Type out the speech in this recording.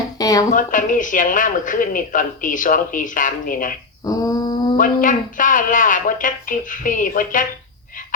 แอม เพราะแต่มีเสียงมาเมื่อคืนนี่ตอนตี 2 ตี 3 นี่นะ บ่จักซาร่า บ่จักทิฟฟี่ บ่จัก